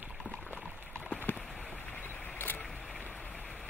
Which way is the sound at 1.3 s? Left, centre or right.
Left.